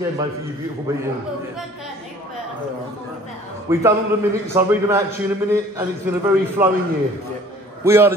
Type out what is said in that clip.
Again, both of you beautiful people. Well, we weren't going to, but I think I'm all better. We've done all the minutes. I'll read them out to you in a minute, and it's been a very flowing year. Yeah. We are the